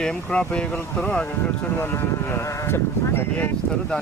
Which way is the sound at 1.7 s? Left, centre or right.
Left.